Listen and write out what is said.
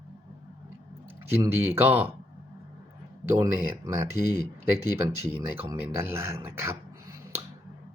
ยินดีก็ donate มาที่เลขที่บัญชีในคอมเมนต์ด้านล่างนะครับ